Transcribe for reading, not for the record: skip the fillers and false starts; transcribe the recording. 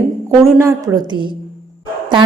করুণার প্রতীক। তার।